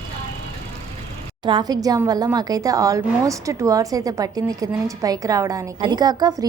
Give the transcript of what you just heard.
Traffic jam వల్ల మాకైతే almost 2 hours అయితే పట్టింది కింద నుంచి పైకి రావడానికి. అది కాక ఫ్రీ.